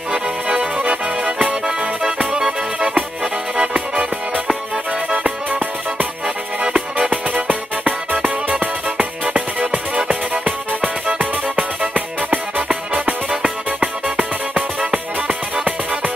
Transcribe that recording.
(no speech)